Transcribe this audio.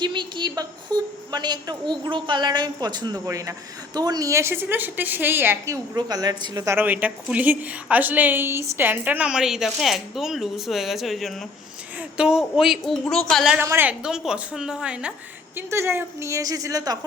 চিকিমিকি বা খুব মানে একটা উগ্র কালার আমি পছন্দ করি না। তো ও নিয়ে এসেছিলো, সেটা সেই একই উগ্র কালার ছিল। তারাও এটা খুলি, আসলে এই স্ট্যান্ডটা না আমার এই দেখো একদম লুজ হয়ে গেছে, ওই জন্য। তো ওই উগ্র কালার আমার একদম পছন্দ হয় না, কিন্তু যাই হোক নিয়ে এসেছিলো তখন।